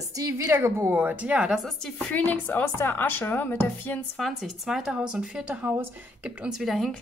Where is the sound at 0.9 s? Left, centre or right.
Right.